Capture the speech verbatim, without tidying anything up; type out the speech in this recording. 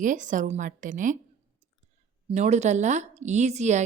Serve ಮಾಡ್ತೇನೆ. ನೋಡಿದ್ರಲ್ಲ, ಈಸಿಯಾಗಿ.